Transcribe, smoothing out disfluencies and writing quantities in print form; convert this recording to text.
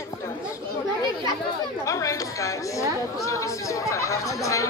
All right, guys. So this is what I have to tell.